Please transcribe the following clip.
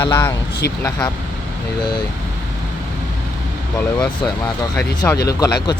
านล่างคลิปนะครับ นี่เลย บอกเลยว่าสวยมากก็ใครที่ชอบอย่าลืมกดไลค์กด